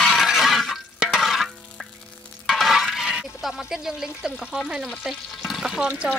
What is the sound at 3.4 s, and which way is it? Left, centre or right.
Speech, centre.